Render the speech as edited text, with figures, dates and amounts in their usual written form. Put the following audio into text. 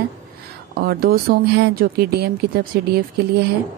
और दो सॉन्ग हैं जो कि डीएम की तरफ से डीएफ के लिए है।